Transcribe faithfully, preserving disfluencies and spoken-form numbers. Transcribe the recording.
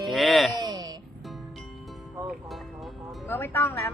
เค ก็ไม่ต้องแล้ว